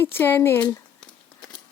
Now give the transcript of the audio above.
Channel.